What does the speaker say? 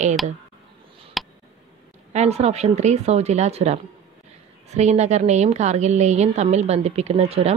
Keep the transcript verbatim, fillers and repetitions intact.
ഏത്? Answer option three, Zojila ചുരം. ശ്രീനഗറിനെയും കാർഗിലിനെയും തമ്മിൽ ബന്ധിപ്പിക്കുന്ന ചുരം.